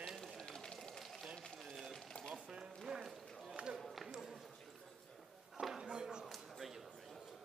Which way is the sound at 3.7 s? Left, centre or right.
Centre.